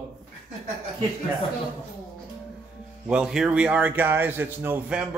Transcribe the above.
Kit Kat. So cool. Well, here we are, guys. It's November.